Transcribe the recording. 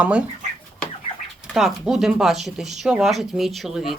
Так, будемо бачити, що важить мій чоловік.